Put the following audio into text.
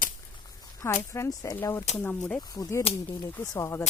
Hi friends, എല്ലാവർക്കും നമ്മുടെ പുതിയൊരു വീഡിയോയിലേക്ക് സ്വാഗതം.